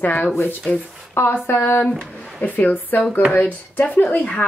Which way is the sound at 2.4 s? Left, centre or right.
Left.